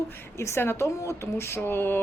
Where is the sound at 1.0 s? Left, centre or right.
Left.